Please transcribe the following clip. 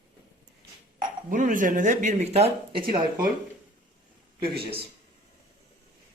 Bunun üzerine de bir miktar etil alkol dökeceğiz.